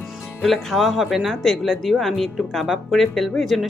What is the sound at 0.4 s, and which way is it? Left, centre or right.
Speech, centre.